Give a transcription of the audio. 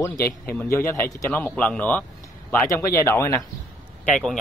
Anh chị, thì mình vô giá thể cho nó một lần nữa. Và trong cái giai đoạn này nè, cây còn nhỏ.